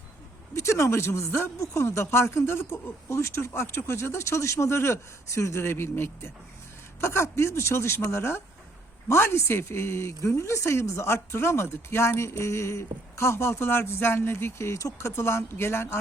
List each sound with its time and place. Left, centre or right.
0.5 s a man's voice: left